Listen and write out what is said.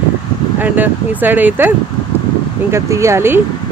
And ఈ side అయితే ఇంకా తీయాలి.